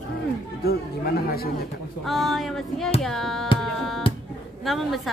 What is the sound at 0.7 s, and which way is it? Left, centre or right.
Chatter, left.